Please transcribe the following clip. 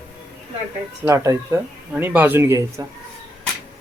लाटायचं. लाटायचं आणि भाजून घ्यायचं.